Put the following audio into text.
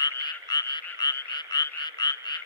(no speech)